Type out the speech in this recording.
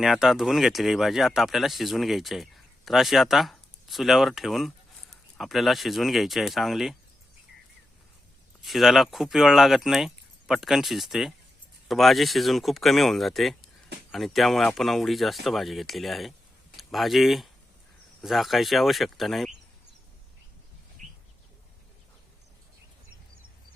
आणि आता धुवून घेतलेली भाजी आता आपल्याला शिजवून घ्यायची आहे. तर अशी आता चुल्यावर ठेवून आपल्याला शिजवून घ्यायची आहे चांगली. शिजायला खूप वेळ लागत नाही, पटकन शिजते. तर भाजी शिजून खूप कमी होऊन जाते आणि त्यामुळे आपण एवढी जास्त भाजी घेतलेली आहे. भाजी झाकायची आवश्यकता नाही.